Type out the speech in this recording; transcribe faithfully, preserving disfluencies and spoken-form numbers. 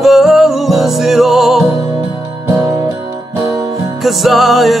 Lose it all, 'cause I